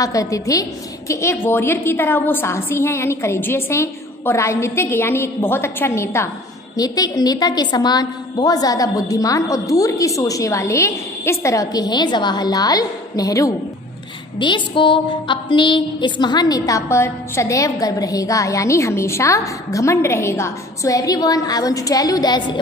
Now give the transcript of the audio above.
करते थे कि एक वॉरियर की तरह वो साहसी हैं यानी करेजियस हैं और राजनीतिज्ञ यानी एक बहुत अच्छा नेता के समान बहुत ज़्यादा बुद्धिमान और दूर की सोचने वाले इस तरह के हैं जवाहरलाल नेहरू। देश को अपने इस महान नेता पर सदैव गर्व रहेगा यानी हमेशा घमंड रहेगा। So everyone, I want to tell you that.